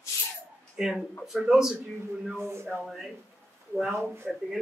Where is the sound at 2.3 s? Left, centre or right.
Right.